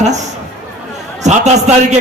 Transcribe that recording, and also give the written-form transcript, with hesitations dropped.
27 তারিখে।